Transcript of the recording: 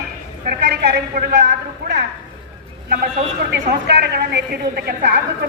ಸರ್ಕಾರಿ ಕಾರ್ಯಕ್ರಮಗಳಾದರೂ ಕೂಡ ನಮ್ಮ ಸಂಸ್ಕೃತಿ ಸಂಸ್ಕಾರಗಳನ್ನು ಎತ್ತಿಡುವಂಥ ಕೆಲಸ ಆಗಬೇಕು.